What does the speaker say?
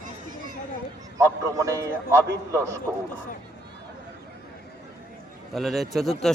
আক্রমণে আবিন লস্কর। দলের চতুর্থ।